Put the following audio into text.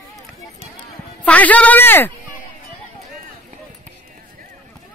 Pasha Babi.